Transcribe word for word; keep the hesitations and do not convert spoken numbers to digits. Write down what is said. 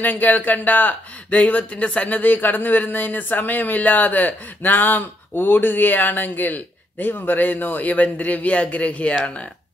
കേൾക്കണ്ട, ദൈവത്തിന്റെ സന്നദ്ധി കടന്നു വരുന്നതിന് സമയമില്ലാതെ നാം ഓടുകയാണെങ്കിൽ ദൈവം പറയുന്നു, ഇവൻ ദ്രവ്യാഗ്രഹിയാണ്.